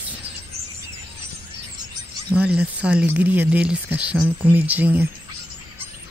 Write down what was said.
Olha só a alegria deles cachando comidinha.